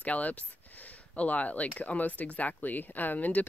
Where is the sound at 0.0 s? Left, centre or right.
Left.